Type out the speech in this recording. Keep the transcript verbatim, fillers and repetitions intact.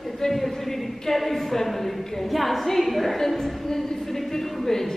Ik weet niet of jullie de Kelly Family kennen. Ja, zeker. Dat, dat vind ik dit ook een beetje.